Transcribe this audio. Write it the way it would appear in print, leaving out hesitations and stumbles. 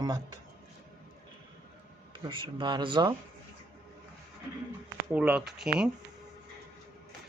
Proszę bardzo. Ulotki.